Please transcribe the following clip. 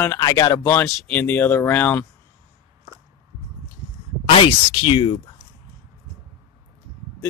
I got a bunch in the other round. Ice Cube. The